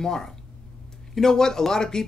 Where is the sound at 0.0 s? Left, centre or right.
Centre.